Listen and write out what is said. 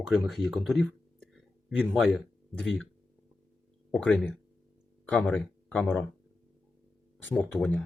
Окремих її контурів. Він має дві окремі камери, камера всмоктування.